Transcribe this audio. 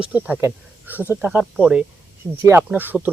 সুস্থ থাকেন, সুস্থ থাকার পরে যে আপনার শত্রু।